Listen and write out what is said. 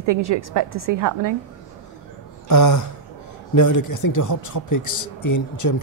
Things you expect to see happening? No, look, I think the hot topics in German